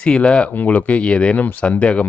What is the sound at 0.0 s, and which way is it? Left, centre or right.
Speech, centre.